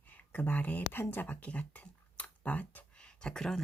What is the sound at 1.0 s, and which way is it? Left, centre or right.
Speech, left.